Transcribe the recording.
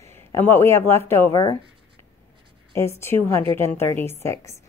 And what we have left over is 236.